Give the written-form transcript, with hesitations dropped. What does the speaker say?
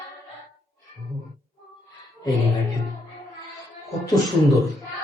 এই দেখেন কত সুন্দর।